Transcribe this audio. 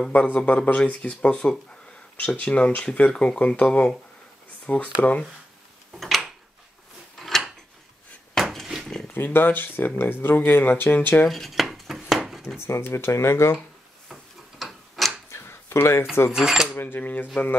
W bardzo barbarzyński sposób przecinam szlifierką kątową z dwóch stron. Jak widać, z jednej, z drugiej, nacięcie. Nic nadzwyczajnego. Tuleję chcę odzyskać, będzie mi niezbędna.